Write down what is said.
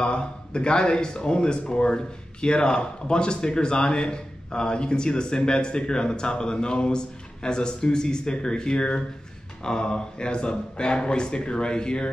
The guy that used to own this board, he had a bunch of stickers on it. You can see the Sinbad sticker on the top of the nose. Has a Stussy sticker here. It has a Bad Boy sticker right here.